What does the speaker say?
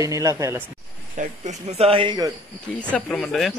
Nila kay alas. Saktos masahe god. Kisap raman dayon.